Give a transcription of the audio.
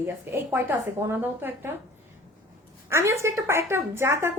আজকে। এই কয়টা আছে গণা দাও তো একটা। আমি আজকে একটা একটা যা তা।